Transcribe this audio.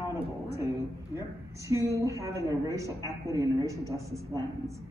Accountable to having a racial equity and racial justice lens.